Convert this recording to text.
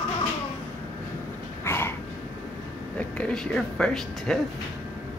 Look, there's your first tooth.